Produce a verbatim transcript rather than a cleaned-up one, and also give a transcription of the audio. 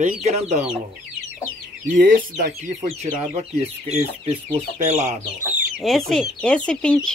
Bem grandão, ó. E esse daqui foi tirado aqui, esse, esse pescoço pelado, ó. Esse, esse pintinho.